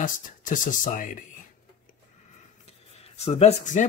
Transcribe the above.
To society. So the best example